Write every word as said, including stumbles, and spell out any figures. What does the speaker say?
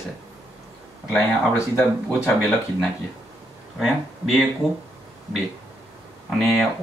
એટલે અહીંયા આપણે સીધા ઓછા બે લખી જ નાખીએ. અહીંયા બે એકુ બે અને.